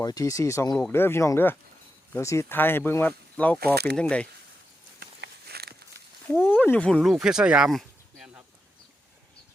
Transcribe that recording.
อยทีซีสองโลกเด้อพี่น้องเด้อ เดี๋ยวสิทายให้เบิ่งว่าเราก่อเป็นจังใด พูนอยู่พุ่นลูกเพชรสยาม แม่นครับ